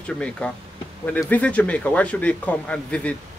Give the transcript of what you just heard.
Jamaica, when they visit Jamaica, why should they come and visit